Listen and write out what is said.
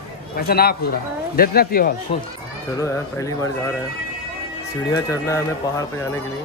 वैसे ना खुद रहा देतना हॉल खुद। चलो यार पहली बार जा रहे हैं, सीढ़ियाँ चढ़ना है हमें पहाड़ पर जाने के लिए।